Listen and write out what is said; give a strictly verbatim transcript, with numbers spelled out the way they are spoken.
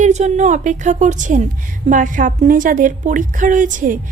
জন্য অপেক্ষা করছেন বা সামনে যাদের পরীক্ষা রয়েছে।